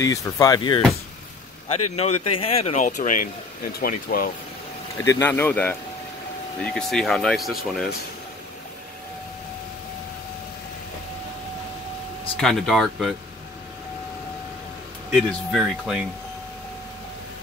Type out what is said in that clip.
These for 5 years. I didn't know that they had an all-terrain in 2012. I did not know that. But you can see how nice this one is. It's kind of dark, but it is very clean.